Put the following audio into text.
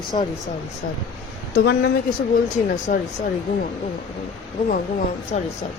Sorry sorry sorry, তোমার নামে কিছু বলছি না, সরি সরি, ঘুমাও ঘুমাও ঘুমাও ঘুমাও, সরি সরি।